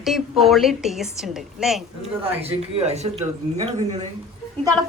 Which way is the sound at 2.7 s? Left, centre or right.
Right.